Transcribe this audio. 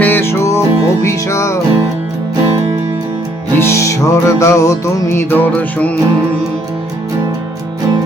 শোক অভিশাপ, ঈশ্বর দাও তুমি দর্শন।